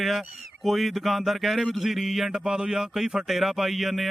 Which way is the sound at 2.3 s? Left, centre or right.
Right.